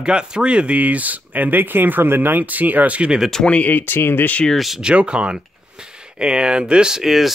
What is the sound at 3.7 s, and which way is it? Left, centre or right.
Speech, left.